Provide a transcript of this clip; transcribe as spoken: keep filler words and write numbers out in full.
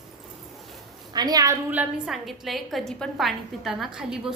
आणि आरूला मी सांगितलंय, कधी पण पाणी पिताना खाली बसून.